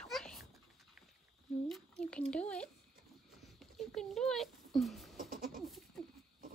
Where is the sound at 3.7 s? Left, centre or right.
Centre.